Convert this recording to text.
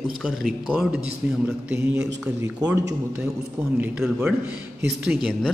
उसका रिकॉर्ड जिसमें हम रखते हैं या उसका रिकॉर्ड जो होता है उसको हम literal world history के अंदर।